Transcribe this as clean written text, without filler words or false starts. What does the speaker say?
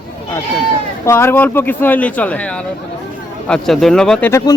আচ্ছা আচ্ছা, ও আর অল্প কিছু হইলেই চলে। হ্যাঁ, আর অল্প কিছু। আচ্ছা, ধন্যবাদ। এটা কোন?